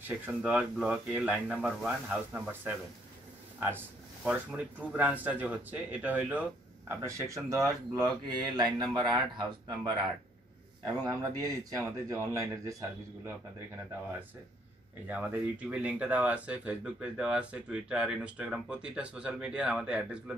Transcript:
Section 10, block A, line number 1, house number 7। আর পরশমণি 2 ব্রাঞ্চটা যে হচ্ছে, এটা হইলো আপনার section 10, block A, line number 8, house number 8। এবং আমরা দিয়ে দিচ্ছি আমাদের যে অনলাইনের যে সার্ভিসগুলো আপনাদের এখানে দেওয়া আছে, এই যে আমাদের ইউটিউবের লিঙ্কটা দেওয়া আছে, ফেসবুক পেজ দেওয়া আছে, টুইটার, ইনস্টাগ্রাম, প্রতিটা সোশ্যাল মিডিয়ার আমাদের অ্যাড্রেসগুলো।